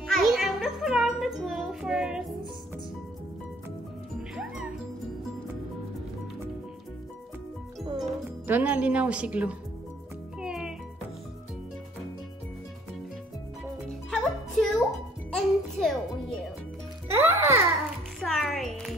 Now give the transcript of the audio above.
I'm gonna put on the glue first. Donne à Lina aussi glue. Here. How about two and two, you? Ah, sorry.